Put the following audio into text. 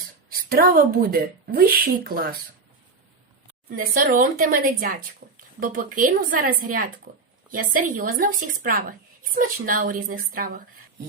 Страва буде вищий клас. Не соромте мене, дядьку, бо покину зараз грядку. Я серйозна у всіх справах і смачна у різних стравах.